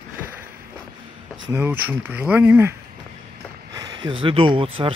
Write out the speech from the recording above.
С наилучшими пожеланиями из Ледового царства.